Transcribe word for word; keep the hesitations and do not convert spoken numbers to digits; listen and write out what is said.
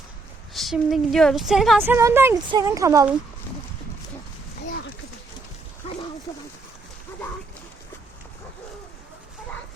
Şimdi gidiyoruz. Senin sen önden git, senin kanalın. Hadi arkadaşlar. Hadi arkadaşlar. Hadi arkadaşlar.